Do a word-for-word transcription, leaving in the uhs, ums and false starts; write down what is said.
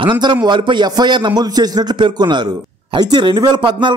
అనంతరం వారిపై ఎఫ్ఐఆర్ నమోదు చేసినట్లు పేర్కొన్నారు. అయితే రెండు వేల పద్నాలుగు.